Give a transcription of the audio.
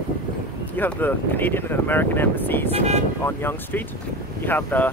You have the Canadian and American embassies on Yonge Street. You have the